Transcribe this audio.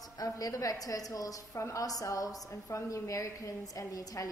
of leatherback turtles from ourselves and from the Americans and the Italians.